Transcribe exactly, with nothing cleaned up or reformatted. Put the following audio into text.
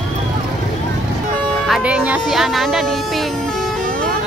Adeknya si Ananda di pink.